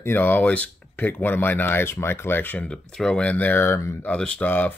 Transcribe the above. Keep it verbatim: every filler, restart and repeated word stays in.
You know, I always pick one of my knives from my collection to throw in there and other stuff.